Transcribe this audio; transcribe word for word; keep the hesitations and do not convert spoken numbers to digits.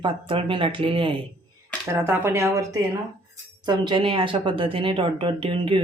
पातळ मी लाटलेली आहे. तर आता आपण यावरती आहे ना चमच्याने अशा पद्धतीने डॉट डॉट देऊन घेऊ.